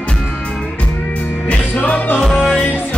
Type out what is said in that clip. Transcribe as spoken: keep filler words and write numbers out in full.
This old boy's.